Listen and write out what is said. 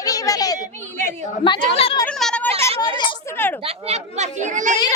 ఇవ్వలేదు. మంచిగా ఉన్న రోడ్డును వలగొట్టే రోడ్డు చేస్తున్నాడు.